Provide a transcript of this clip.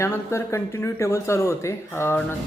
त्यानंतर continue table चालू होते. नंतर.